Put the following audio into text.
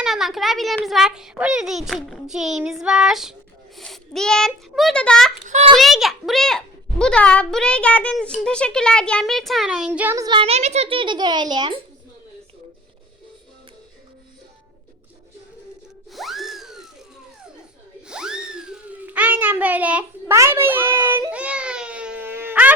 Olan kurabiyelerimiz var. Burada da içeceğimiz var. Diye. Burada da buraya geldiğiniz için teşekkürler diyen bir tane oyuncağımız var. Mehmet Otur'u da görelim. Aynen böyle. Bay bayın.